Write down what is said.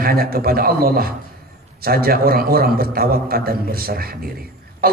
Hanya kepada Allah lah saja orang-orang bertawakal dan berserah diri.